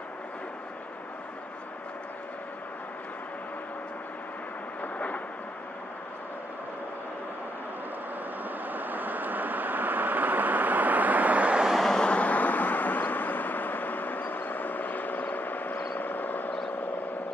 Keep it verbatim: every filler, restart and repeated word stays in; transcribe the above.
(no speech)